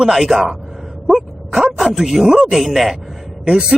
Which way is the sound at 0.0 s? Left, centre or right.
Centre.